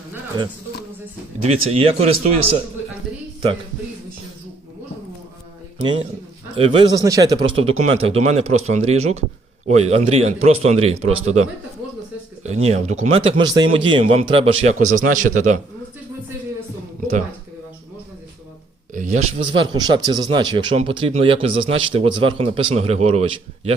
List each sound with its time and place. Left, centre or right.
1.5 s a man's voice: right
6.6 s a man's voice: right
12.4 s a man's voice: right
18.9 s a man's voice: right
19.5 s a man's voice: centre